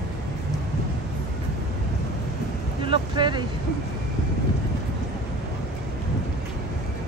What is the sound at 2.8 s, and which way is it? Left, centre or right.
Vehicle, centre.